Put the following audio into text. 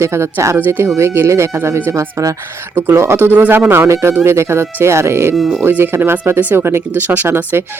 দেখা যাচ্ছে, আরো যেতে হবে, গেলে দেখা যাবে যে মাছ মারা লোকগুলো। অত দূরে যাবো না, অনেকটা দূরে দেখা যাচ্ছে। আর ওই যেখানে মাছ মারতেছে ওখানে কিন্তু শ্মশান আছে।